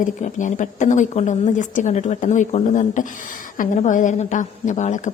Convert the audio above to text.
അപ്പം ഞാൻ പെട്ടെന്ന് പോയിക്കൊണ്ട് ഒന്ന് ജസ്റ്റ് കണ്ടിട്ട് പെട്ടെന്ന് പോയിക്കൊണ്ട് പറഞ്ഞിട്ട് അങ്ങനെ പോയതായിരുന്നു കേട്ടോ. അപ്പോൾ അവളൊക്കെ.